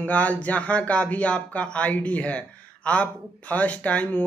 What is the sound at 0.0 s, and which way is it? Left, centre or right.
Speech, left.